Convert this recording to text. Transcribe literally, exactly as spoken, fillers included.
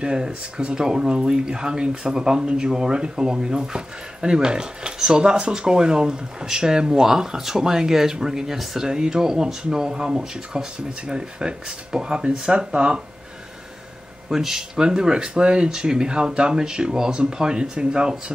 Days, because I don't want to leave you hanging, because I've abandoned you already for long enough. Anyway, so that's what's going on chez moi. I took my engagement ring in yesterday. You don't want to know how much it's costing me to get it fixed. But having said that, when she, when they were explaining to me how damaged it was and pointing things out to